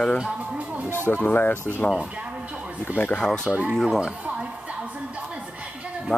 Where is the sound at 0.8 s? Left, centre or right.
Left.